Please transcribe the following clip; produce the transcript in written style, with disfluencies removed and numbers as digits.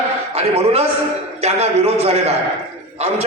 आणि म्हणूनच त्यांना विरोध झालेला आहे. आमच्या.